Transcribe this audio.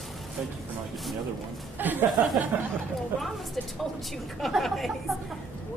Thank you for not getting the other one. Well, Ron must have told you guys.